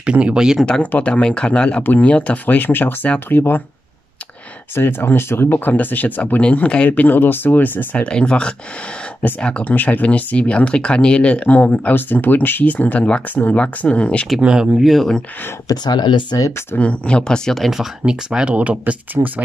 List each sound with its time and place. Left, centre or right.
0.0 s speech: right
0.9 s speech: left
1.8 s speech: left
2.0 s speech: left
2.4 s speech: left
4.7 s speech: left
8.0 s speech: centre
14.4 s speech: centre
14.8 s speech: centre
16.3 s speech: left
16.7 s speech: left
17.5 s speech: centre
18.0 s speech: centre